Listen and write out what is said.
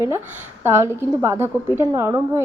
না, তাহলে কিন্তু বাঁধাকপিটা নরম হয়ে।